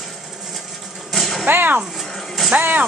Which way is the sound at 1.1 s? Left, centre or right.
Centre.